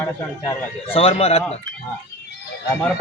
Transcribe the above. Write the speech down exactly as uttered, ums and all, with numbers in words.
ત્રણ ચાર વાગે. સવારમાં, રાતના? હા.